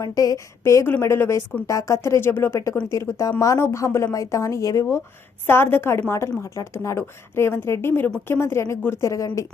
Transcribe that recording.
అంటే పేగులు మెడలో వేసుకుంటా, కత్తెర జేబులో పెట్టుకుని తిరుగుతా, మానవ బాంబులమైతా అని ఏవేవో సార్ధకాడి మాటలు మాట్లాడుతున్నాడు. రేవంత్ రెడ్డి, మీరు ముఖ్యమంత్రి అని గుర్తెరగండి.